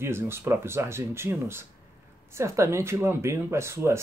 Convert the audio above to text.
Dizem os próprios argentinos, certamente lambendo as suas